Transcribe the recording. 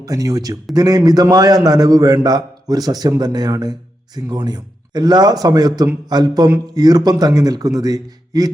അനുയോജ്യം. ഇതിന് മിതമായ നനവ് വേണ്ട ഒരു സസ്യം തന്നെയാണ് സിങ്കോണിയം. എല്ലാ സമയത്തും അല്പം ഈർപ്പം തങ്ങി നിൽക്കുന്നത് ഈ